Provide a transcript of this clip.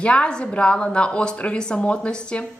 Я зібрала на острові самотності.